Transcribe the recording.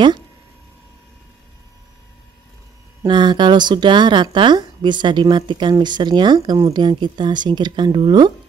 Nah, kalau sudah rata bisa dimatikan mixernya, kemudian kita singkirkan dulu.